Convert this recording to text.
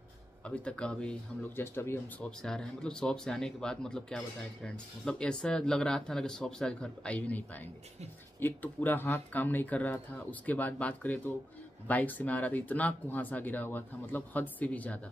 अभी तक अभी हम लोग जस्ट अभी हम शॉप से आ रहे हैं। मतलब शॉप से आने के बाद मतलब क्या बताएं फ्रेंड्स, मतलब ऐसा लग रहा था ना कि शॉप से आज घर आ ही नहीं पाएंगे। एक तो पूरा हाथ काम नहीं कर रहा था, उसके बाद बात करें तो बाइक से मैं आ रहा था, इतना कुहासा गिरा हुआ था, मतलब हद से भी ज़्यादा।